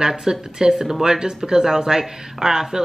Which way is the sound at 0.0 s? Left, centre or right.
Centre.